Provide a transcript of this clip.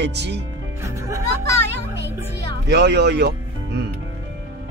鸡。爸爸要美鸡哦。有有有，嗯。